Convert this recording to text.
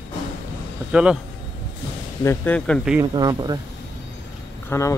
तो चलो देखते हैं कंटीन कहाँ पर है, खाना।